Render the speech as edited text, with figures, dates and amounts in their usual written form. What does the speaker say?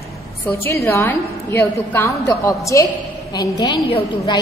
So children, you have to count the object and then you have to write.